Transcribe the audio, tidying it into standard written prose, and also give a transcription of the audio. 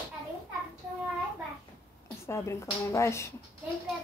A Bem tá brincando lá embaixo. Você tá brincando lá embaixo? Tem.